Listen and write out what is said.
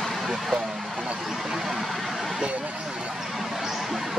Việc cò được con này thì cũng đe nó.